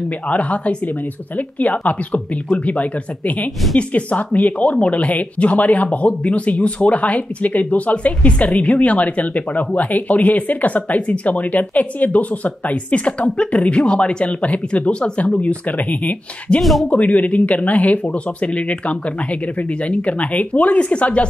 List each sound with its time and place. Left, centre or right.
0.3 s speech: left
16.5 s speech: centre
16.8 s speech: left